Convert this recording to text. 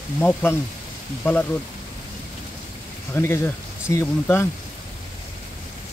Mawphlang Balat Road. Ha kane ka sngi kaba mynta.